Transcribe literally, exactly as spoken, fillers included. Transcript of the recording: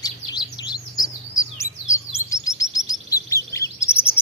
(no speech)